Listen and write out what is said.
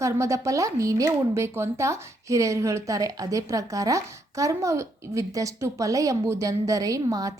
ಕರ್ಮದ ಫಲ ನೀನೇ ಉಣ್ಬೇಕು ಅಂತ ಹಿರಿಯರು ಹೇಳ್ತಾರೆ. ಅದೇ ಪ್ರಕಾರ ಕರ್ಮವಿದ್ದಷ್ಟು ಫಲ ಎಂಬುದೆಂದರೆ ಮಾತು.